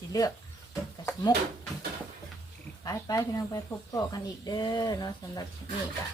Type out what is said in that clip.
สิเลือก กะสมุก ไปไปพี่น้องไปพบพ้อกันอีกเด้อเนาะสำหรับคลิปนี้ก็